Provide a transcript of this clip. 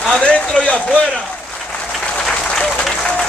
Adentro y afuera.